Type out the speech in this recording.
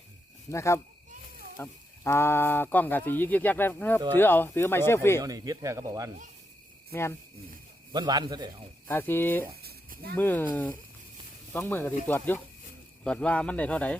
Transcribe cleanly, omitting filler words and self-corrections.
นะครับ กล้องกับสียึกยักยักนะครับถือเอาถือไม้เซลฟี่ ข้าวเหนียวนี่พิษแท้ก็บอกว่า แมน หวานๆซะเด้เอา กาสี มือ สองมือกะสีตรวจอยู่ ตรวจว่ามันได้เท่าไหร่